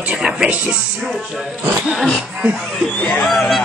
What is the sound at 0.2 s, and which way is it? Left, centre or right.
Speech, centre.